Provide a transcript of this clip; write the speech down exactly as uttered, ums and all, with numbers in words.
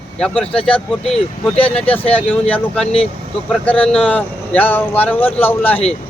या भ्रष्टाचार पोटी खोट्या नट्या सह्या घेऊन या लोकांनी तो प्रकरण अ, या वारंवार लावला आहे.